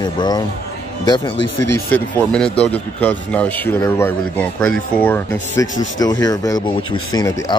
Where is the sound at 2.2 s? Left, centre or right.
Centre.